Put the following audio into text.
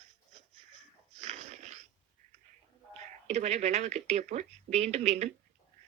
ഇതുപോലെ വിളവ് കിട്ടിയപ്പോൾ വീണ്ടും വീണ്ടും.